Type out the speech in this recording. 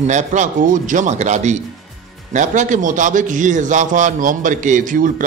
नेपरा को जमा करा दी। नेपरा के मुताबिक ये इजाफा नवंबर के फ्यूल।